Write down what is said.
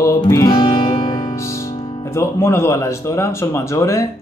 Εδώ, μόνο εδώ αλλάζει τώρα, σολ ματζόρε.